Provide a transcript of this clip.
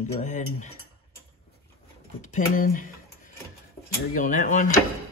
Go ahead and put the pin in. There you go on that one.